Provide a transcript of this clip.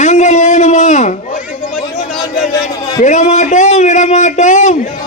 நாங்கள் வேணுமா? விடமாட்டோம், விடமாட்டோம்.